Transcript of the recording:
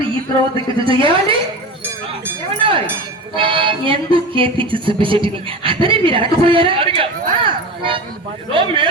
ఈ త్రోవ దిక్కు చూచు. ఏమండి ఏమండి, ఎందుకు కేతించి సుబ్బిశెట్టిని అతనే మీరు అడగపోయారా? అడిగా. ఏదో.